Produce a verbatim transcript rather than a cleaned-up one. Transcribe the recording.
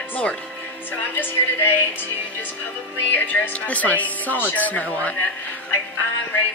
Lord. So I'm just here today to just publicly address my This one is solid Snow White. That, like, I'm ready.